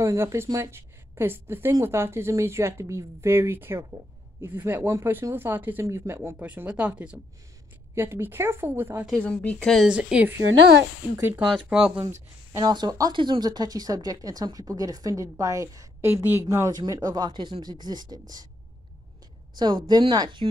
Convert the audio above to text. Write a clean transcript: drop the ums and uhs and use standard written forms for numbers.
Up as much, because the thing with autism is you have to be very careful. If you've met one person with autism, you've met one person with autism. You have to be careful with autism because if you're not, you could cause problems. And also, autism's a touchy subject, and some people get offended by the acknowledgement of autism's existence. So them not